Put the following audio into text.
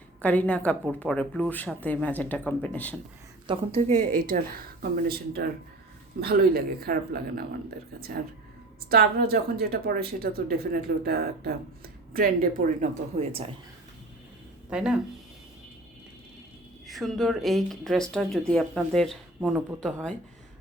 কারিনা কাপুর পরে ব্লুর সাথে ম্যাজেন্টা কম্বিনেশন, তখন থেকে এইটার কম্বিনেশনটার ভালোই লাগে, খারাপ লাগে না আমাদের কাছে। আর স্টাররা যখন যেটা পরে সেটা তো ডেফিনেটলি ওটা একটা ট্রেন্ডে পরিণত হয়ে যায়, তাই না? সুন্দর এই ড্রেসটা যদি আপনাদের মনোপুত হয়।